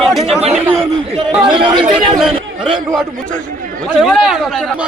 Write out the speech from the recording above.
అరే నువ్వు అటు ముచ్చేసి.